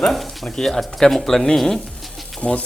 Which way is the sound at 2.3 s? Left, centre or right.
Left.